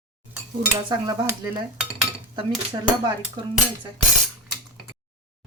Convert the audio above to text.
हुरडा चांगला भाजलेला आहे. आता मिक्सरला बारीक करून घ्यायचा आहे.